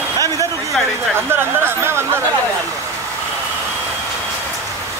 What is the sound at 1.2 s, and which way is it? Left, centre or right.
Speech, right.